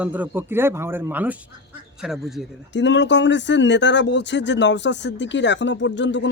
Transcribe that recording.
প্রক্রিয়ায় ভাঙড়ের মানুষ সেটা বুঝিয়ে দেবে। তৃণমূল কংগ্রেসের নেতারা বলছে যে নওশাদ সিদ্দিকীর এখনো পর্যন্ত কোনো